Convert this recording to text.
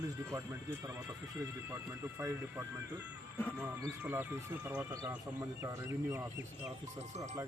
Police డిపార్ట్మెంట్కి, తర్వాత fisheries department, fire department, municipal office, తర్వాత సంబంధిత రెవెన్యూ ఆఫీసర్స్, అట్లాగే.